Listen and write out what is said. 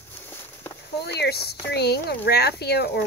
Pull your string, raffia or